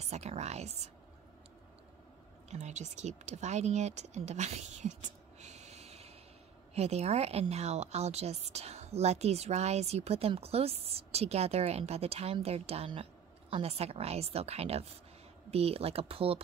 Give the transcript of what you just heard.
Second rise. And I just keep dividing it and dividing it. Here they are, and now I'll just let these rise. You put them close together, and by the time they're done on the second rise, they'll kind of be like a pull.